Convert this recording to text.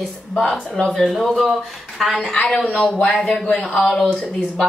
This box, I love their logo, and I don't know why they're going all out with these boxes.